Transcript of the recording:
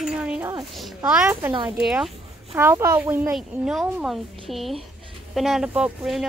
99. I have an idea. How about we make no monkey, Banana Bob Bruno?